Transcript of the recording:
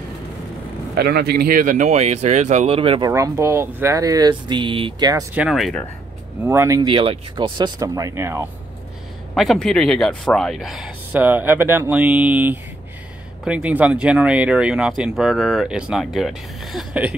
I don't know if you can hear the noise. There is a little bit of a rumble. That is the gas generator running the electrical system right now. My computer here got fried. So evidently putting things on the generator, even off the inverter, is not good.